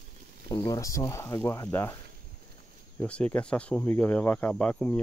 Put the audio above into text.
Agora é só aguardar. Eu sei que essas formigas vão acabar com minha.